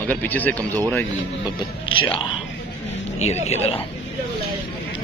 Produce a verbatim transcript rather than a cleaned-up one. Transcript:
मगर पीछे से कमज़ोर है ये बच्चा। ये देखिए ज़रा।